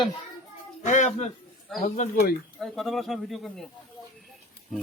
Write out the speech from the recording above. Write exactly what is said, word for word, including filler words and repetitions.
এই আপনার হাজবেন্ড কই? এই কথা বলার সময় ভিডিও করে নিও।